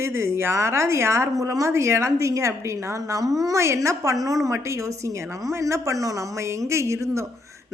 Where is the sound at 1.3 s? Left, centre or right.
Right.